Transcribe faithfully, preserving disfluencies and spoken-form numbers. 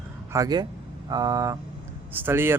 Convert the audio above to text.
ಹಾಗೆ ಸ್ಥಳೀಯರು.